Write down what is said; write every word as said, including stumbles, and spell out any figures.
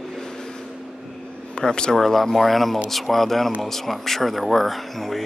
Perhaps there were a lot more animals, wild animals. Well, I'm sure there were, and we